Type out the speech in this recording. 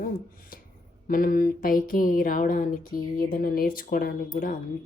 మనం పైకి రావడానికి, ఏదైనా నేర్చుకోవడానికి కూడా.